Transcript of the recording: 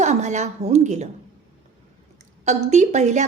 आम्हाला होऊन गेलं. अगदी पहिल्या.